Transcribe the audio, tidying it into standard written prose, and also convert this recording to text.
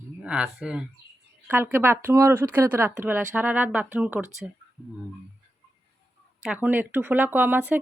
আছে। কালকে বাথরুম আর ওষুধ খেলে তো রাত্রিবেলা সারা রাত বাথরুম করছে। এখন একটু ফোলা কম আছে।